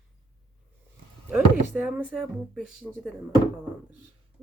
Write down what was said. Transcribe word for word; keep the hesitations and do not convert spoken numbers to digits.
Öyle işte ya, mesela bu beşinci denemem falandır.